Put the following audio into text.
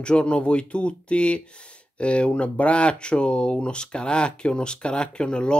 Buongiorno a voi tutti, un abbraccio, uno scaracchio nell'occhio.